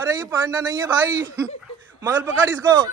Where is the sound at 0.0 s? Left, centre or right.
Centre.